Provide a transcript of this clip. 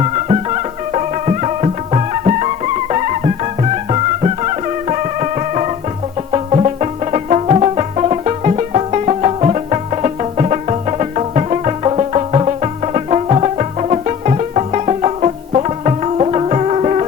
(no speech)